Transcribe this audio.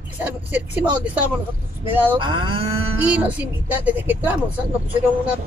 Cerquísima donde estábamos nosotros hospedados. Ah. Y nos invita, desde que entramos, ¿ah? Nos pusieron una